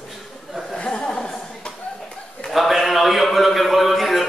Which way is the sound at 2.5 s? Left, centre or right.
Centre.